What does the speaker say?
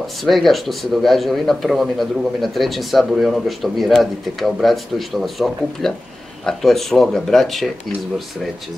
Svega što se događalo i na prvom i na drugom i na trećem saboru i onoga što vi radite kao bratstvo i što vas okuplja, a to je sloga braće, izvor sreće.